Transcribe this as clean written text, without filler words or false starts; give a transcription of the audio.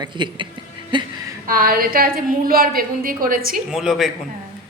নাকি? আর এটা হচ্ছে মূলো আর বেগুন দিয়ে করেছি। মূলো বেগুন। হ্যাঁ।